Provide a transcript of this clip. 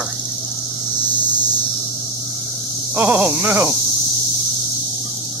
Oh no.